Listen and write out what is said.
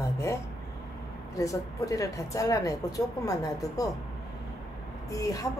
그래서 뿌리를 다 잘라내고 조금만 놔두고 이 화분.